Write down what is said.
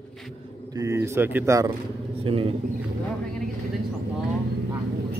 Di sekitar sini.